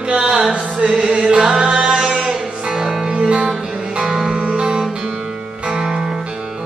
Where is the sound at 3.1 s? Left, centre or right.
Right.